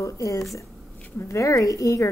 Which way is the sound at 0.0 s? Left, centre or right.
Left.